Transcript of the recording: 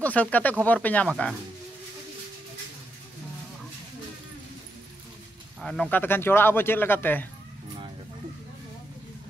ᱥᱟᱹᱛ ᱠᱟᱛᱮ ᱠᱷᱚᱵᱚᱨ ᱯᱮ ᱧᱟᱢ ᱟᱠᱟᱜᱼᱟ᱾ ᱟᱨ ᱱᱚᱝᱠᱟ ᱛᱮᱠᱷᱟᱱ ᱪᱚᱲᱟᱜ ᱟᱵᱚ ᱪᱮᱫ ᱞᱮᱠᱟᱛᱮ? ᱚᱱᱟ ᱜᱮ᱾